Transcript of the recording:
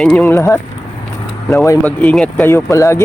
Inyong lahat. Naway mag-ingat kayo palagi.